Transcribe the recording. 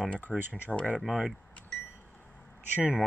On the cruise control edit mode. Tune